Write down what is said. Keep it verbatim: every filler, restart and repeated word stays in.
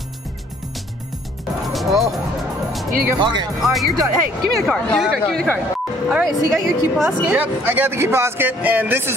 Oh. You need to go. Okay. All right, you're done. Hey, give me the card. Give me the card. Give me the card. All right, so you got your Q Posket? Yep, I got the Q Posket, and this is